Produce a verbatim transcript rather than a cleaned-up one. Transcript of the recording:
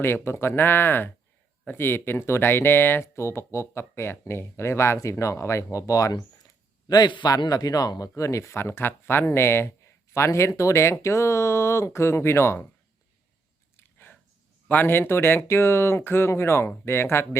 เลขเบิ่งก่อนหน้า มันสิเป็นตัวใดแน่ตัวประกบกับแปดนี่ก็เลยวางสิพี่น้องเอาไว้หัวบอล เลยฝันล่ะพี่น้องเมื่อคืนนี่ฝันคักฝันแน่ฝันเห็นตัวแดงจึงครึ่งพี่น้อง ฝันเห็นตัวแดงจึงครึ่งพี่น้องแดงคัก